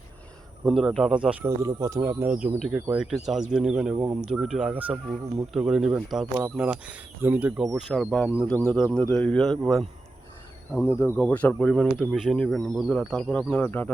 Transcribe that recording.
বন্ধুরা, ডাটা চাষ করার জন্য প্রথমে আপনারা জমিটিকে কয়েকটি চাষ দিয়ে নেবেন এবং জমিটির আগাছা মুক্ত করে নেবেন। তারপর আপনারা জমিতে গোবর সার বা আপনাদের ইউরিয়া বা আপনাদের গোবর সার পরিমাণ মতো মিশিয়ে নেবেন বন্ধুরা। তারপর আপনারা ডাটা।